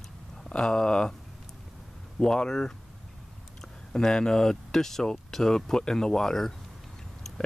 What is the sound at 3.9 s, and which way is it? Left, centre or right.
Speech, centre.